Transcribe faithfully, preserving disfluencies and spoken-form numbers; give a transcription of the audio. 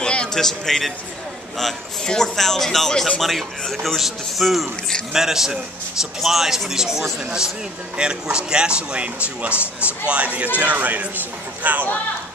Participated. Uh, four thousand dollars. That money uh, goes to food, medicine, supplies for these orphans, and of course gasoline to uh, supply the generators for power.